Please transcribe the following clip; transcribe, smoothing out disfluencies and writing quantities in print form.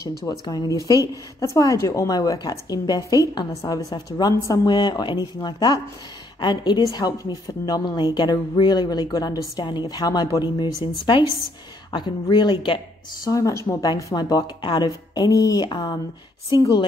To what's going with your feet. That's why I do all my workouts in bare feet, unless I obviously have to run somewhere or anything like that. And it has helped me phenomenally get a really, really good understanding of how my body moves in space. I can really get so much more bang for my buck out of any single